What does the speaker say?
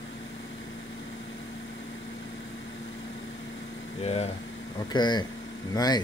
Yeah, okay, nice.